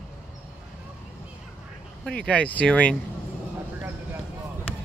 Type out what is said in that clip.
What are you guys doing?